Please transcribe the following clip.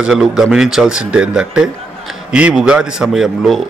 ప్రజలు గమనించాల్సింది ఏంటంటే ఈ ఉగాది సమయంలో